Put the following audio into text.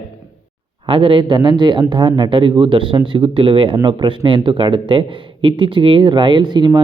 ಆದರೆ ಧನಂಜಯ್ ಅಂತಹ ನಟರಿಗೂ ದರ್ಶನ್ ಸಿಗುತ್ತಿಲ್ಲವೇ ಅನ್ನೋ ಪ್ರಶ್ನೆಯಂತೂ ಕಾಡುತ್ತೆ. ಇತ್ತೀಚೆಗೆ ರಾಯಲ್ ಸಿನಿಮಾ.